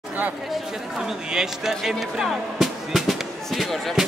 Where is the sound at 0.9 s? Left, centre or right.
Centre.